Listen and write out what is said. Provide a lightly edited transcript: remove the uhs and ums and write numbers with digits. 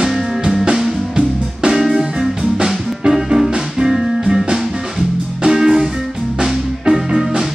(no speech)